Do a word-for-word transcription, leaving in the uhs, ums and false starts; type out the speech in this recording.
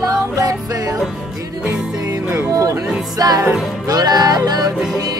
Long black veil, it ain't the warning sign, but I love to hear.